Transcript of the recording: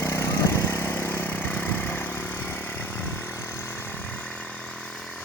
(no speech)